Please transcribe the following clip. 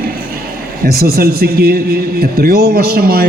SSLCക്ക് എത്രയോ വർഷമായി.